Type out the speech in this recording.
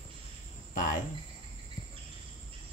Tải.